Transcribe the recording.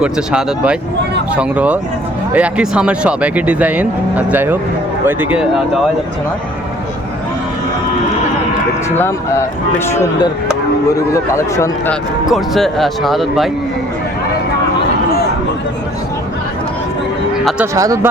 করছে শাহাদত ভাই সংগ্রহ। এই একই সামের সব একই ডিজাইন। আর যাই হোক, ওইদিকে যাওয়াই যাচ্ছে না। দেখছিলাম বেশ সুন্দর গরুগুলো কালেকশন করছে শাহাদত ভাই। আচ্ছা শাহাদত ভাই।